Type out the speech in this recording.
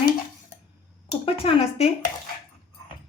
खूपच छान असते.